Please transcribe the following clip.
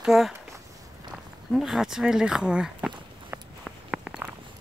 En dan gaat ze weer liggen hoor.